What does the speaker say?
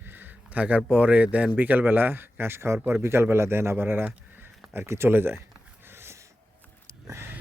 থাকার পরে দেন বিকালবেলা ঘাস খাওয়ার পর বিকালবেলা দেন আবার এরা আর কি চলে যায়।